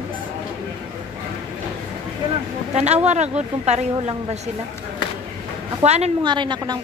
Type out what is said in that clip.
Tanawa ra gud kung pareho lang ba sila. Akuanan mo nga rin ako ng